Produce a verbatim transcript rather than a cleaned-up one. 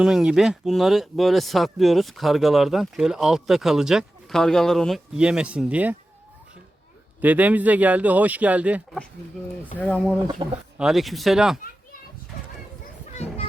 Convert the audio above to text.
Bunun gibi bunları böyle saklıyoruz kargalardan. Böyle altta kalacak. Kargalar onu yemesin diye. Dedemiz de geldi. Hoş geldi. Hoş bulduk. Selamünaleyküm. Aleykümselam.